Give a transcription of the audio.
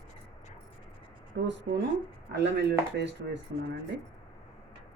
2 spoon అల్లం వెల్లుల్లి paste వేసుకున్నానండి.